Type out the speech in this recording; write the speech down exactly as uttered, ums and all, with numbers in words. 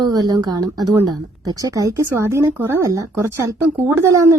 വല്ലതും കാണും, അതുകൊണ്ടാണ്. പക്ഷെ കൈക്ക് സ്വാധീനം കുറവല്ല, കുറച്ചല്പം കൂടുതലാന്ന്.